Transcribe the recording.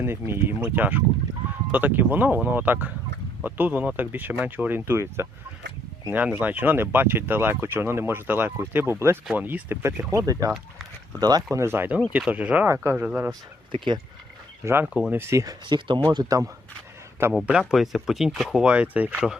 Не вміє, йому тяжко. То так і воно отак, отут воно так більше-менше орієнтується. Я не знаю, чи воно не бачить далеко, чи воно не може далеко йти, бо близько він їсти, пити ходить, а далеко не зайде. Ну, ті теж жара, я кажу, зараз таке жарко, вони всі, хто може, там обляпаються, по тіньках ховаються, якщо.